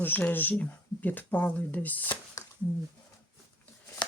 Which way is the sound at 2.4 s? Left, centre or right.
Left.